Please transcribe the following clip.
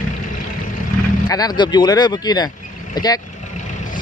คันนั้นเกือบอยู่เลยเด้อเมื่อกี้เนี่ยไอ้แจ็ค